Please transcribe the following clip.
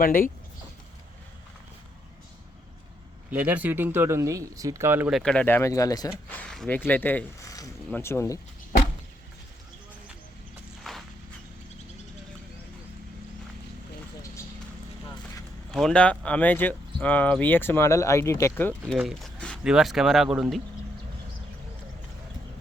బండి leather seating తోటి ఉంది. సీట్ కవర్లు కూడా ఎక్కడ డ్యామేజ్ కాలేదు సార్. వెహికల్ అయితే మంచిగా ఉంది. Honda Amaze VX model, ID tech, reverse camera కూడా ఉంది.